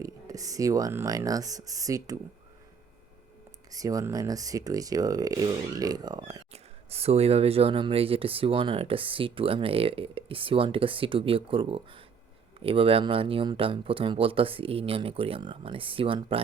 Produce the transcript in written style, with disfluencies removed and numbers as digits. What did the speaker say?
C one minus C two, C one minus C two, যেভাবে এভাবে লেখা হয়। সো এইভাবে যখন আমরা এই যেটা সি ওয়ান আর এটা সি টু, আমরা সি ওয়ান থেকে সি টু বিয়োগ করবো। এভাবে আমরা নিয়মটা আমি প্রথমে বলতাছি, এই নিয়মে করি আমরা, মানে C one prime.